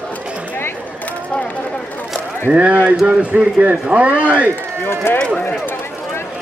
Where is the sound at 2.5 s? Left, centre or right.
Right.